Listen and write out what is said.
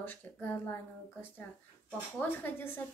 Горланил у костра. В поход ходил с.